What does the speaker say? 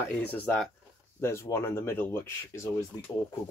Is that there's one in the middle, which is always the awkward.